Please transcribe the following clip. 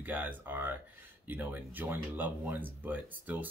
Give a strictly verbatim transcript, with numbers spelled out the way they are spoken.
You guys are, you know, enjoying your loved ones, but still.